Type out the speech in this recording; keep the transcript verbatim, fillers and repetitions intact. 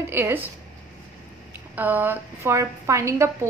Is uh, for finding the